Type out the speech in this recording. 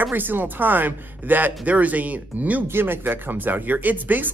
Every single time that there is a new gimmick that comes out here, it's basically